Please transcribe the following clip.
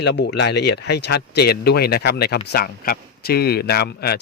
ระบุรายละเอียดให้ชัดเจนด้วยนะครับในคำสั่งครับชื่อนาม